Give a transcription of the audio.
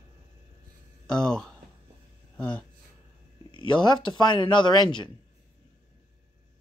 Oh. You'll have to find another engine.